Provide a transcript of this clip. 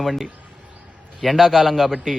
ఎండాకాలం కాబట్టి.